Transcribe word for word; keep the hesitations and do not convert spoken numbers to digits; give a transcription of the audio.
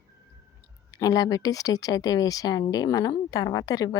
ఇలా పెట్టి స్టిచ్ అయితే వేసేయండి. మనం తర్వాత రివర్స్.